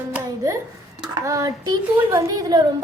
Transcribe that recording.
தான் இது. டீ தூள் வந்து இதில் ரொம்ப.